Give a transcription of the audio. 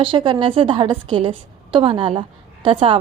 करण्याचे धाडस केलेस, तो म्हणाला. त्याचा.